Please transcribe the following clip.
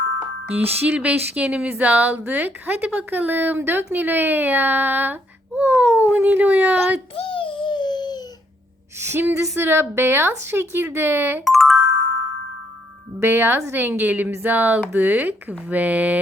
Yeşil beşgenimizi aldık. Hadi bakalım dök Niloya ya. Oo, Niloya. Şimdi sıra beyaz şekilde. Beyaz rengi elimize aldık ve